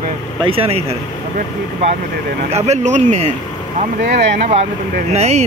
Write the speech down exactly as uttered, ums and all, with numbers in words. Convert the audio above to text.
पैसा नहीं सर। अबे ठीक, बाद में दे देना। अबे लोन में है। हम दे रहे हैं ना, बाद में तुम दे देना। नहीं।